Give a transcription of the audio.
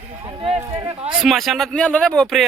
स्मशानात नेलं रे बापरे.